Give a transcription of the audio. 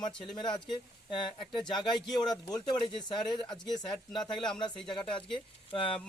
আমার ছেলেমেয়েরা আজকে একটা জায়গায় গিয়ে ওরা বলতে পারে যে স্যারের আজকে স্যার না থাকলে আমরা সেই জায়গাটা আজকে।